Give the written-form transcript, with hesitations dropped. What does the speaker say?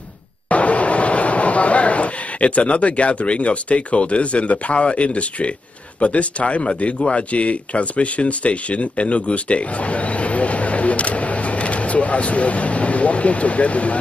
It's another gathering of stakeholders in the power industry, but this time at the Ugwuaji Transmission Station, Enugu State. So as we are working to get the